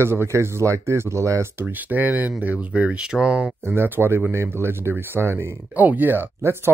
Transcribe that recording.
Because of cases like this, with the last three standing, they was very strong, and that's why they were named the legendary Sannin. Oh yeah, let's talk